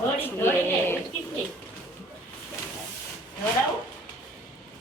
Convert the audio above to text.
છીએ.